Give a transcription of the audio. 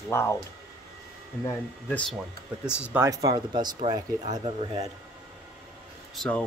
Loud. And then this one. But this is by far the best bracket I've ever had. So.